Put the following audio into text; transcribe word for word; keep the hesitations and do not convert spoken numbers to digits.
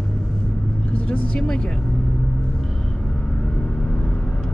Because it doesn't seem like it.